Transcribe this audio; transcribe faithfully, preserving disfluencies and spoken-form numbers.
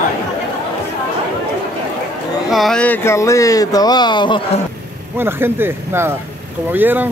Ay, Carlito, vamos. Bueno, gente, nada, como vieron.